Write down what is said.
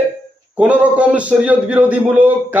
কোন রকম শরীয়ত বিরোধীমূলক।